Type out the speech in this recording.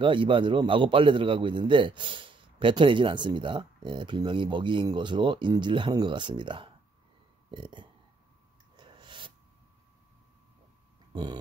입안으로 마구 빨려 들어가고 있는데 뱉어내진 않습니다. 예, 분명히 먹이인 것으로 인지를 하는 것 같습니다. 예.